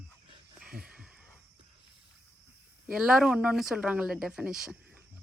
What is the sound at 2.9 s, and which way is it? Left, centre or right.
Speech, centre.